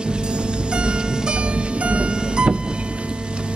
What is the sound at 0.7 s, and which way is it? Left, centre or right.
Music, right.